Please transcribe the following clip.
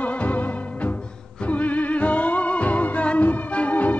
흘러간.